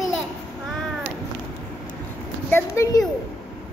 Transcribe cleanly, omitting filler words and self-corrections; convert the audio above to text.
W.